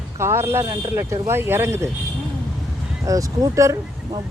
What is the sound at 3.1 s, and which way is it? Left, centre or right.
Speech, right.